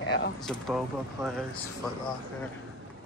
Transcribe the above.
There's a boba place, Foot Locker.